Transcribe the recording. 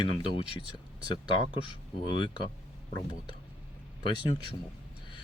Чином долучитися. Це також велика робота. Поясню чому.